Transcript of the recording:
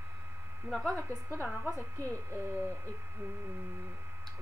Una cosa che è spontanea, una cosa che